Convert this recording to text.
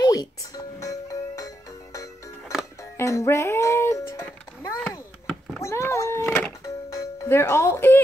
8. And red. 9. 9. They're all